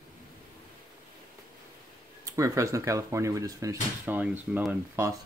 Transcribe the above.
We're in Fresno, California. We just finished installing this Moen faucet.